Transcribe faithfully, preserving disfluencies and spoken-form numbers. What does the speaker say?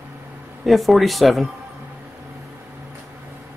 Yeah, forty-seven.